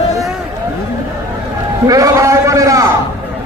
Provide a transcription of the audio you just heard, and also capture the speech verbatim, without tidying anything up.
প্রিয় ভাই বোনেরা।